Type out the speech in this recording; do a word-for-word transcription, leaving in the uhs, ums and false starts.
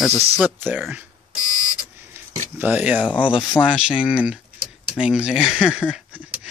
There's a slip there. But yeah, all the flashing and things here.